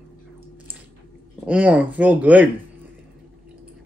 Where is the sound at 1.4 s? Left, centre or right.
Centre.